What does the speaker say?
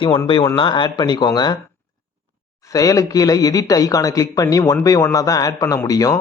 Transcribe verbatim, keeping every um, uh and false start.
One by ஒன்னாக add பண்ணிக்கோங்க. செயலுக்கு கீழே எடிட் ஐக்கானை கிளிக் பண்ணி ஒன் பை ஒன்னாக தான் ஆட் பண்ண முடியும்.